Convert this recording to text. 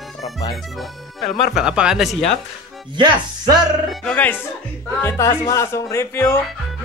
Rebahan semua. Marvel, apakah Anda siap? Yes, sir. Go guys, kita semua langsung review.